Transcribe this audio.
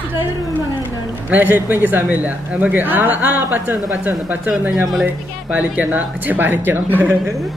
പക്ഷെ ഇപ്പൊ എനിക്ക് സമയമില്ല. നമുക്ക് പച്ച വന്ന്, പച്ച വന്ന്, പച്ച വന്ന് കഴിഞ്ഞാൽ നമ്മള് പാലിക്കണ്ട, പാലിക്കണം.